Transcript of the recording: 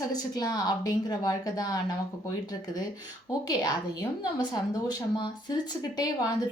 சகிச்சுக்கலாம் அப்படிங்கிற வாழ்க்கை தான் நமக்கு போயிட்டுருக்குது. ஓகே, அதையும் நம்ம சந்தோஷமாக சிரிச்சுக்கிட்டே வாழ்ந்துட்டு.